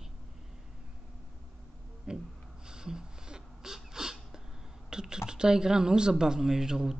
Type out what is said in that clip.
Тази игра е много забавна, между другото.